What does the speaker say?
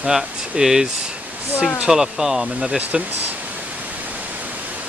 That is Seatoller Farm in the distance.